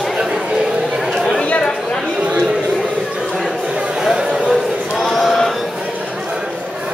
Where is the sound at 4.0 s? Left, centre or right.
Centre.